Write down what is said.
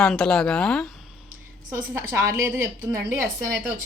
అంతలాగా. So Charlie అయితే చెప్తుందండి, ఎస్ అని అయితే.